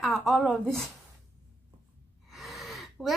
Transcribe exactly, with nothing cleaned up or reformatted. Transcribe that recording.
Are all of this? Where